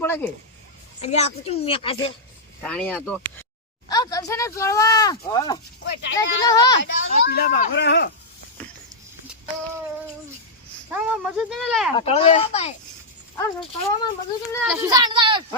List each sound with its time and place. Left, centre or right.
0.0 s a sound: centre
1.0 s speech: centre
2.6 s speech: centre
5.8 s speech: left
6.4 s speech: centre
6.8 s speech: left
10.9 s speech: centre
11.9 s speech: centre
14.7 s speech: centre